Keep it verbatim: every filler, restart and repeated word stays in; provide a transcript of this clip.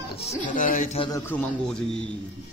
Thikhala ithada khumang go jing.